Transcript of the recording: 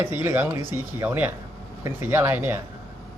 สีเหลืองหรือสีเขียวเนี่ย เป็นสีอะไรเนี่ย